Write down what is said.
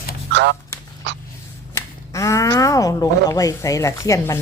ครับ อ้าว ลงเอาไว้ใส่ละเซียนมัน